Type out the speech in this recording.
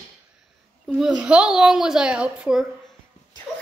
How long was I out for?